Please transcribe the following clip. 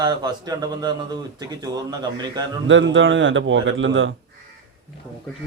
First കണ്ടപ്പോ എന്താ പറഞ്ഞത്, ഉച്ചയ്ക്ക് ചോറിന കമ്പനിക്കാരനോട്. ഇതെന്താണ് എന്റെ പോക്കറ്റിലെന്താ?